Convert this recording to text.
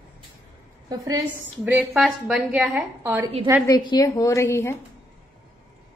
तो friends breakfast बन गया है और इधर देखिए हो रही है।